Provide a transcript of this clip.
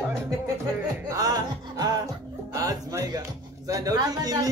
Ah, ah, adzimai ka. Saka ndakuti.